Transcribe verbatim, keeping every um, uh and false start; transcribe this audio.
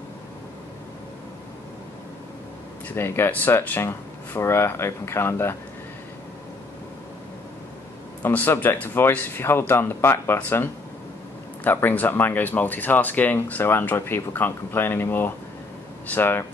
So there you go, it's searching for uh, Open Calendar. On the subject of voice, if you hold down the back button, that brings up Mango's multitasking, so Android people can't complain anymore. So.